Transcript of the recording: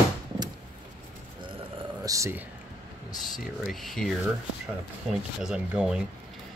Let's see. You can see it right here. I'm trying to point as I'm going.